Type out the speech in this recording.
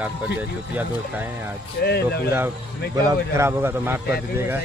माफ़ कर दिया, चुतिया दोस्त आए हैं आज, तो पूरा ब्लॉग खराब होगा तो माफ़ कर दीजिएगा।